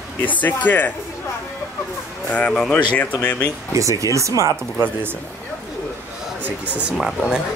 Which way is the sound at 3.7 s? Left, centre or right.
Right.